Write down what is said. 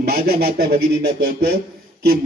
माझ्या माता भगिनींना कळतं की.